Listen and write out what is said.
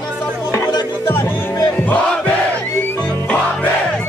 Nossa cultura grita hip hop, hop.